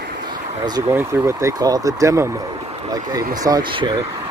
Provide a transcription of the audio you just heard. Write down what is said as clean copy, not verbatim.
As they're going through what they call the demo mode, like a massage chair.